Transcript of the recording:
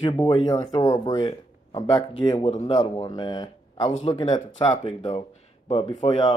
Your boy Young Thorobreds. I'm back again with another one, man. I was looking at the topic though, but before y'all